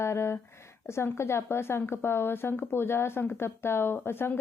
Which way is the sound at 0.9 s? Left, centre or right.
Left.